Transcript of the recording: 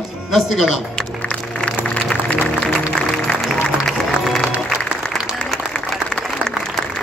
Nastigala.